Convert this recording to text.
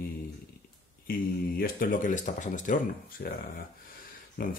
Y esto es lo que le está pasando a este horno. O sea, lo